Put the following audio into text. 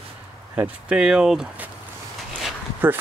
Had failed.